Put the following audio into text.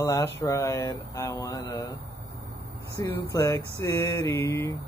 Last ride, I wanna Suplex City.